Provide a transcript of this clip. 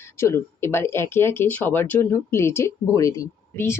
চলুন এবার একে একে সবার জন্য প্লেটে ভরে দিই।